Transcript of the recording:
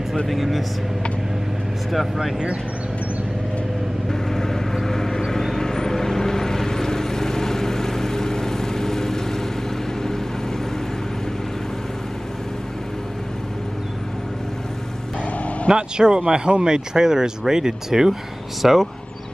Living in this stuff right here. Not sure what my homemade trailer is rated to, so.